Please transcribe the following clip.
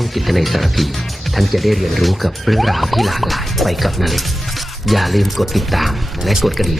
จิตในสารพี ท่านจะได้เรียนรู้กับเรื่องราวที่หลากหลายไปกับนาเล็ก อย่าลืมกดติดตามและกดกระดิ่ง